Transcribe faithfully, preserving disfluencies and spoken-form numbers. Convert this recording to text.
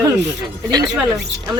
Reels Bana.